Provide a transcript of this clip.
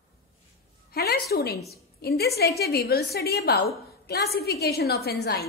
Hello students, in this lecture we will study about classification of enzymes.